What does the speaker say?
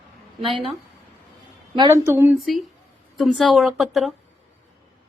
नाही ना? मॅडम, तुमचं ओळखपत्र?